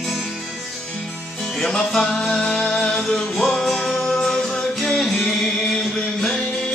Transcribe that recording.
Yeah, my father was a gambling man.